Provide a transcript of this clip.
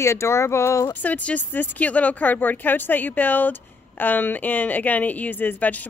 Adorable. So it's just this cute little cardboard couch that you build. And again, it uses vegetable